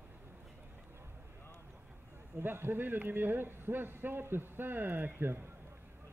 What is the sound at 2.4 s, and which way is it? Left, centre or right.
Speech, right.